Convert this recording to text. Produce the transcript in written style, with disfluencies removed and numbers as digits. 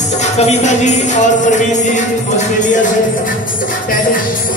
कविता जी और प्रवीण जी ऑस्ट्रेलिया से टेनिस।